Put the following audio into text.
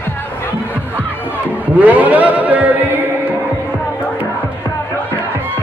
What up, Dirty?